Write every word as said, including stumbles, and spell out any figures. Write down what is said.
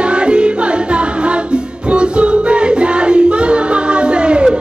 Jadi bertahan, pusu pe jadi melemah.